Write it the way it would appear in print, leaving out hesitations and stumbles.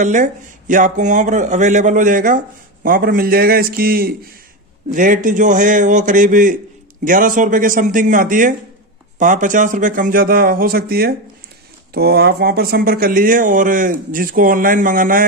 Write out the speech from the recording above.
कर ले, ये आपको वहाँ पर अवेलेबल हो जाएगा, वहाँ पर मिल जाएगा। इसकी रेट जो है वो करीब 1100 रुपये के समथिंग में आती है, 5-50 रुपये कम ज़्यादा हो सकती है। तो आप वहाँ पर संपर्क कर लीजिए और जिसको ऑनलाइन मंगाना है।